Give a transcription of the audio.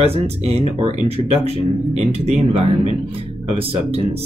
Presence in or introduction into the environment of a substance.